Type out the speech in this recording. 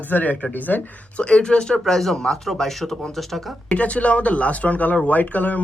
Luxury একটা design. So এই ড্রেসটার প্রাইসও মাত্র 2250 টাকা। এটা ছিল আমাদের last one colour, white কালারের।